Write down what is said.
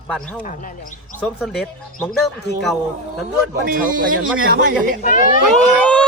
บ้านเฮา สมสมเด็จหม่องเดิมที่เก่า ลำดวนบ้านเขาก็ยังมา แม่ไม่